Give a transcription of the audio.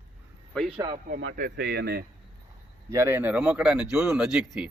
પૈસા આપવા માટે થઈ અને જ્યારે એને રમકડાને જોયું નજીકથી.